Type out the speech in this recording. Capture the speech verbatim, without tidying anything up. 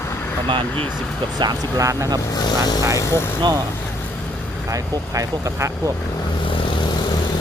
ประมาณ ยี่สิบเกือบสามสิบ ร้านนะครับ ร้านขายพวกนอก ขายพวกขายพวกกระทะพวก